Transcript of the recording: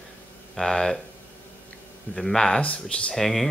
The mass, which is hanging